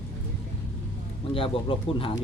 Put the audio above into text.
บางยาบวกลบคูณหาร